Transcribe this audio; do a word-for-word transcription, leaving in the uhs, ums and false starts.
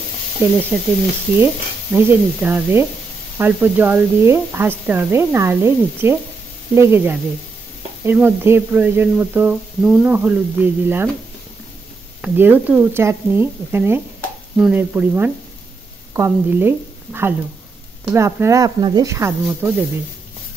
তেলের সাথে মিশিয়ে ভেজে নিতে হবে। অল্প জল দিয়ে ভাজতে হবে, নাহলে নিচে লেগে যাবে। এর মধ্যে প্রয়োজন মতো নুন ও হলুদ দিয়ে দিলাম। যেহেতু চাটনি, এখানে নুনের পরিমাণ কম দিলেই ভালো, তবে আপনারা আপনাদের স্বাদ মতো দেবেন।